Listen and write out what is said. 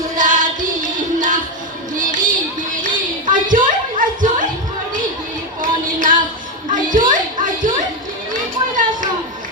Ajoy, ajoy. Ajoy, ajoy.